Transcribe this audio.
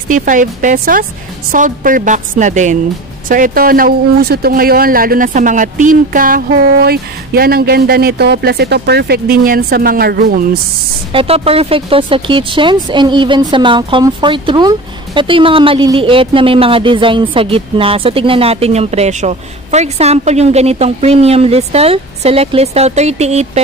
65 pesos, sold per box na din. So ito, nauuso to ngayon, lalo na sa mga team kahoy. Yan, ang ganda nito. Plus ito, perfect din yan sa mga rooms. Ito, perfect to sa kitchens and even sa mga comfort room. Ito yung mga maliliit na may mga design sa gitna. So tignan natin yung presyo. For example, yung ganitong premium listel, select listel, 38